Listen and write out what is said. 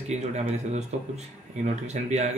Screenshot यहाँ पे जैसे दोस्तों कुछ एक नोटिफिकेशन भी आ गया।